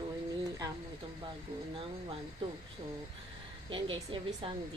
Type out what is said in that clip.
Ni Amo itong bago ng 1-2. So, yan guys, every Sunday.